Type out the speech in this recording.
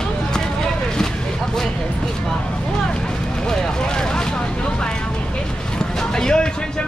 啊，不会很硬吗？不会。不会啊。哎呦，1000。